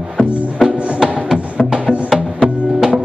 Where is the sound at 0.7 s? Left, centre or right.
Centre.